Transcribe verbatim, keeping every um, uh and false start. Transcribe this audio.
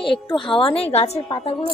একটু হাওয়া নেই, গাছের পাতাগুলো।